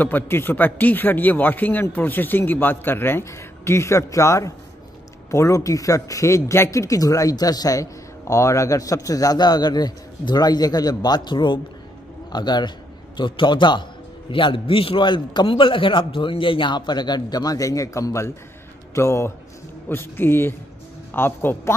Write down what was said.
25 रुपये। T shirt, ये washing and processing की बात कर रहे हैं, T shirt 4, polo T shirt 6, jacket की धुलाई 10 है। और अगर सबसे ज़्यादा अगर धुलाई देखा जाए बाथरोब अगर तो 14 रियाल। 20 रॉयल कंबल अगर आप धोएंगे यहाँ पर, अगर जमा देंगे कंबल तो उसकी आपको।